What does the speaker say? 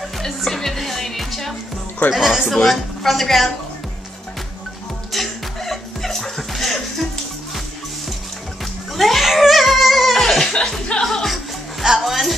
Is this gonna be at the Haley and Ian show? Quite And then this is the possibly. one from the ground. Larry! No. That one.